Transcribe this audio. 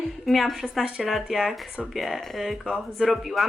Miałam 16 lat, jak sobie go zrobiłam.